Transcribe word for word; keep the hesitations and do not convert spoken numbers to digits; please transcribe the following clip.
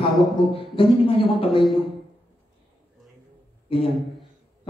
Hawak mo. Ganyan nga yung mga kamay nyo. Ganyan.